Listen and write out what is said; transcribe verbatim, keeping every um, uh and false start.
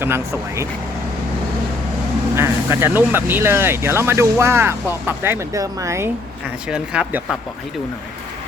กำลังสวย อ่าก็จะนุ่มแบบนี้เลย เดี๋ยวเรามาดูว่าเบาะปรับได้เหมือนเดิมไหมอ่าเชิญครับ เดี๋ยวปรับเบาะให้ดูหน่อย